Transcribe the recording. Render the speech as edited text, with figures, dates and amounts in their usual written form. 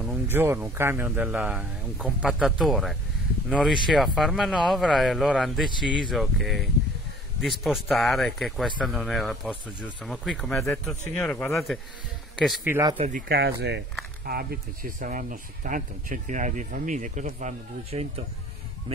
Un giorno un camion un compattatore non riusciva a far manovra e allora hanno deciso di spostare, che questo non era il posto giusto. Ma qui, come ha detto il signore, guardate che sfilata di case abita, ci saranno 70, un centinaio di famiglie, cosa fanno? 200